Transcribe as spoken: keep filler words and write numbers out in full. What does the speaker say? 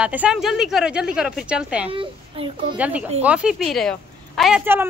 आते। सैम जल्दी करो जल्दी करो, फिर चलते हैं। जल्दी करो। कॉफी पी रहे हो? आया चलो।